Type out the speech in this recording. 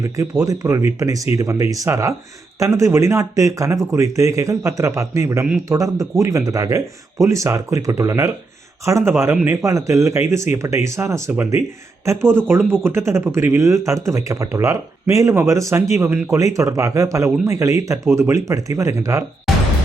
போதைப்பொருள் விற்பனை செய்து வந்த இசாரா தனது வெளிநாட்டு கனவு குறித்து கெகல் பத்ர பத்மேவிடம் தொடர்ந்து கூறி வந்ததாக போலீசார் குறிப்பிட்டுள்ளனர். கடந்த வாரம் நேபாளத்தில் கைது செய்யப்பட்ட இசாரா சிவந்தி தற்போது கொழும்பு குற்றத்தடுப்பு பிரிவில் தடுத்து வைக்கப்பட்டுள்ளார். மேலும் அவர் சஞ்சீவவின் கொலை தொடர்பாக பல உண்மைகளை தற்போது வெளிப்படுத்தி வருகின்றார்.